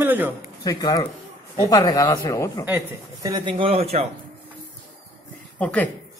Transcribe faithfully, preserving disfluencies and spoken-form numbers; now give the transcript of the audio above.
Yo. Sí, claro. O para regalárselo a otro. Este, este le tengo los ocho. ¿Por qué?